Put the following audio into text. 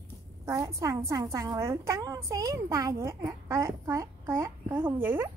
Coi sằn sằn sằn lại cắn xé người ta vậy đó. Coi coi coi coi hung dữ.